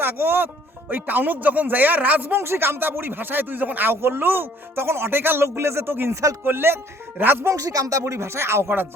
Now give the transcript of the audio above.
আগত ওই টাউনত যখন যাইয়া রাজবংশী কামতাপুরী ভাষায় তুই যখন আও করলু, তখন অটেকার লোকগুলো যে তোকে ইনসাল্ট করলে রাজবংশী কামতাপুরী ভাষায় আও করার।